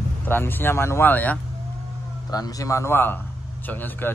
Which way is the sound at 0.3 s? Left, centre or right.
Centre.